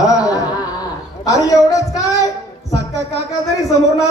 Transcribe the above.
अरे एवढंच काय, सक्का काका जरी समोर.